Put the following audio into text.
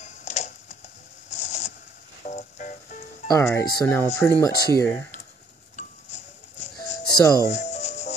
Alright, so now we're pretty much here. So,